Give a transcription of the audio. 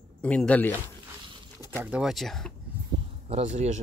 Миндале. Так, давайте разрежем.